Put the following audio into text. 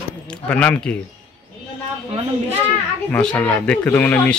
আপনার নাম কি? আমার নাম বৃষ্টি। মাশাআল্লাহ, দেখতে তো মনে হয়।